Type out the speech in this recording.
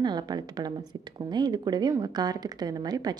நல்லா பழுத்த பழமாக சேர்த்துக்கோங்க. இது கூடவே உங்கள் காரத்துக்கு தகுந்த மாதிரி பச்சை